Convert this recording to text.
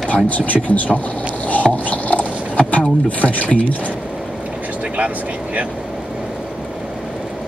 Pints of chicken stock, hot, a pound of fresh peas. Interesting landscape here.